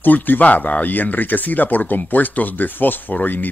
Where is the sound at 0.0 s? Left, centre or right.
Left.